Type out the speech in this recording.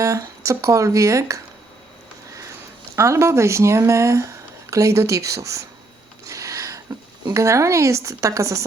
Cokolwiek, albo weźmiemy klej do tipsów. Generalnie jest taka zasada.